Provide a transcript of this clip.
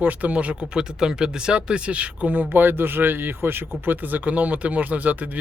Кошти може купити там 50 тисяч, кому байдуже і хоче купити, зекономити, можна взяти.